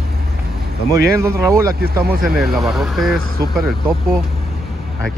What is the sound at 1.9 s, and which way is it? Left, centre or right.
Speech, right.